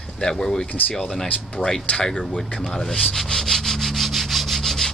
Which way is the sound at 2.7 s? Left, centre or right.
Centre.